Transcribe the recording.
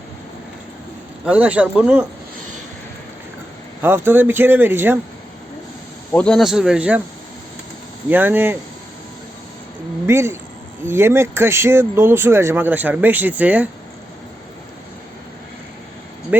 Arkadaşlar bunu haftada bir kere vereceğim. O da nasıl vereceğim? Yani bir yemek kaşığı dolusu vereceğim arkadaşlar. 5 litreye.